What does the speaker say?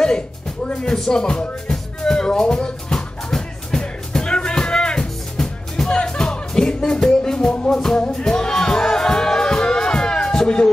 Ready? We're gonna do some of it. Or all of it? Hit me, baby, one more time. Should we do